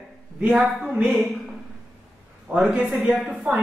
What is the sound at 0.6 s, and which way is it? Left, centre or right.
Speech, centre.